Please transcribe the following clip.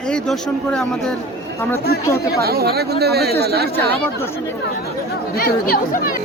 এই দর্শন করে আমরা তৃপ্ত হতে পারি। আমরা চেষ্টা করছি আবার দর্শন করবো ভিতরে ঢুকে।